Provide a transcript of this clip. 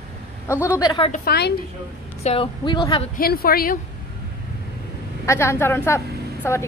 A little bit hard to find, so we will have a pin for you. Ajahn Jaroensap, Sawadee.